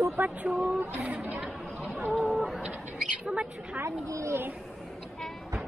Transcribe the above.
Chupa Chups. Oh, so much candy.